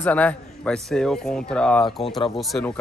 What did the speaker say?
Né? Vai ser eu contra você no